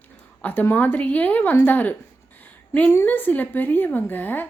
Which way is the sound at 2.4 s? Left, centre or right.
Left.